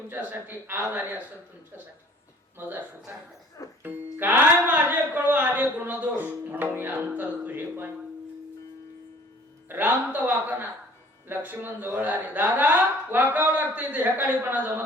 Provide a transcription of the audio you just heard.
तुमच्यासाठी आज आले असेल तुमच्यासाठी, मजा स्वीकार. काय माझे कळो आले गुणदोष म्हणून या अंतर तुझे पाणी. राम तर वाकना, लक्ष्मण जवळ आले. दादा, वाकावं लागते इथे, हेकाडीपणा जमत.